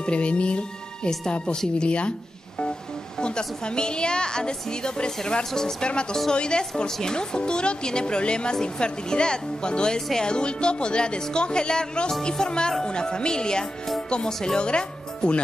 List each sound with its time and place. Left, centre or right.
0.0 s speech: left
3.2 s speech: left
6.3 s speech: left